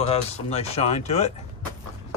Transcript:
Has some nice shine to it.